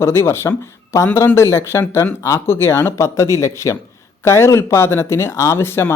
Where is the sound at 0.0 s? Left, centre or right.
Left.